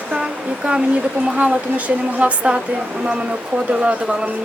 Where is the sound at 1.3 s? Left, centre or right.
Right.